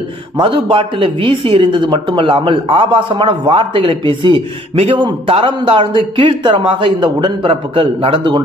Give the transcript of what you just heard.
மது பாட்டிலை வீசி எறிந்தது மட்டுமல்லாமல் ஆபாசமான வார்த்தைகளை பேசி மிகவும் தரம் தாழ்ந்து கீழ்த்தரமாக இந்த உடன்பிறப்புகள் நடந்து கொண்டு.